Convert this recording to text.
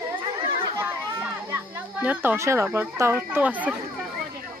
Nhớ tàu xe là tàu tua.